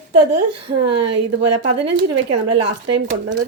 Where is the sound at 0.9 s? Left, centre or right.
Right.